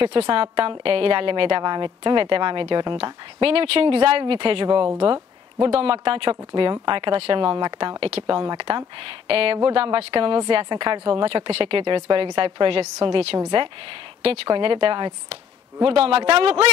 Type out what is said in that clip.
Kültür sanattan ilerlemeye devam ettim ve devam ediyorum da. Benim için güzel bir tecrübe oldu. Burada olmaktan çok mutluyum. Arkadaşlarımla olmaktan, ekiple olmaktan. Buradan başkanımız Yasin Kartoğlu'na çok teşekkür ediyoruz. Böyle güzel bir proje sunduğu için bize. Gençlik oyunları hep devam etsin. Burada olmaktan mutluyum.